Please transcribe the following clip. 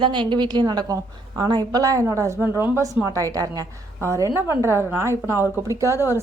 இதாங்க எங்கள் வீட்லேயும் நடக்கும். ஆனால் இப்போல்லாம் என்னோடய ஹஸ்பண்ட் ரொம்ப ஸ்மார்ட் ஆகிட்டாருங்க. அவர் என்ன பண்ணுறாருன்னா, இப்போ நான் அவருக்கு பிடிக்காத ஒரு